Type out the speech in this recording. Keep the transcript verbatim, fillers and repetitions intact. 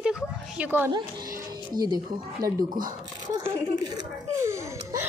देखो ये कौन है, ये देखो लड्डू को।